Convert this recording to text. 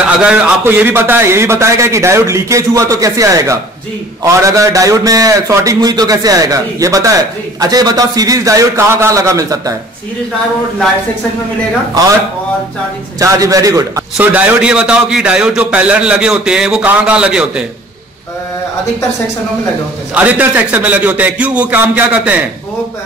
अगर आपको ये भी पता है, ये भी बताया गया कि डायोड लीकेज हुआ तो कैसे आएगा जी, और अगर डायोड में शॉर्टिंग हुई तो कैसे आएगा, ये पता है? अच्छा ये बताओ, सीरीज डायोड कहां कहां लगा मिल सकता है? Series diode light section में मिलेगा और charging. Very good. So diode ये बताओ कि डायोड जो पैरेलल लगे होते हैं वो कहां कहां लगे होते हैं? अधिकतर सेक्शनों में लगे होते हैं। अधिकतर सेक्शन में लगे होते हैं। क्यों, वो काम क्या करते हैं? वो